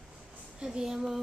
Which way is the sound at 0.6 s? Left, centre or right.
Centre.